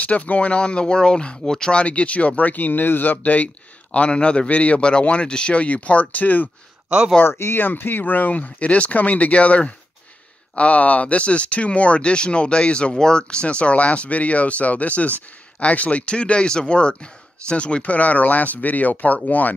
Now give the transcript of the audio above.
Stuff going on in the world. We'll try to get you a breaking news update on another video, but I wanted to show you part two of our EMP room. It is coming together. This is 2 more additional days of work since our last video. So this is actually 2 days of work since we put out our last video, part one.